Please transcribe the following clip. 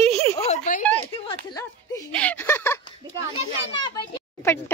और बैठे थे वो चलाती।